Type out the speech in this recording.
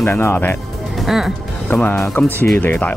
頂啦，阿 Pat。嗯。咁啊，今次嚟大。